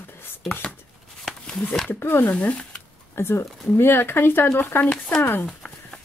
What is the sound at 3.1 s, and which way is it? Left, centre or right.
Speech, left.